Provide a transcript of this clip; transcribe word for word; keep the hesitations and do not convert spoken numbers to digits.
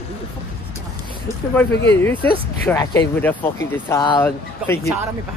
Who the fuck is this guy? You might thinking, who's this crackhead with a fucking guitar and thinking, Got guitar on my back.